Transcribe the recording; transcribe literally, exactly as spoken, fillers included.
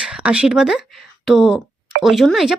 আশীর্বাদে। তো ওই জন্য এই যে।